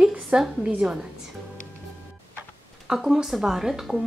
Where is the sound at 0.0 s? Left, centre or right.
Centre.